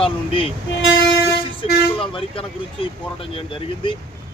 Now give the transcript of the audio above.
నుండి SC schedule కులాల వర్గీకరణ గురించి పోరాటం చేయడం జరిగింది.